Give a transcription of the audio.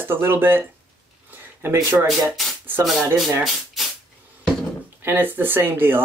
Just a little bit and make sure I get some of that in there. And it's the same deal.